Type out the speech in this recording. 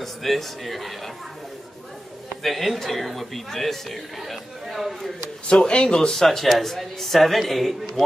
Is this area. The interior would be this area. So angles such as 7, 8,